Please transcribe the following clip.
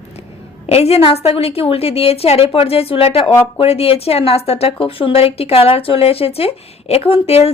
এই যে নাস্তাগুলিকে উল্টে দিয়েছি, আর এ পর্যায়ে চুলাটা অফ করে দিয়েছি। আর নাস্তাটা খুব সুন্দর একটি কালার চলে এসেছে। এখন তেল